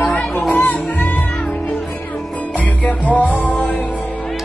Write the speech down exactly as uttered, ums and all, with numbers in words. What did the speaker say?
Così, più che puoi.